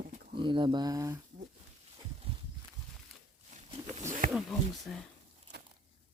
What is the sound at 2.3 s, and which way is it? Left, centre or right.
Walk, right.